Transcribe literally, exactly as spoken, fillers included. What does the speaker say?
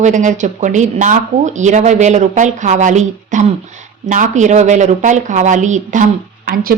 విధంగా చెప్పుకోండి. నాకు ఇరవై వేల రూపాయలు కావాలి ధమ్, నాకు ఇరవై వేల రూపాయలు కావాలి ధమ్ అని చెప్పి.